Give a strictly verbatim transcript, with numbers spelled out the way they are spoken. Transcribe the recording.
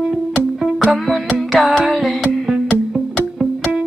Come on, darling.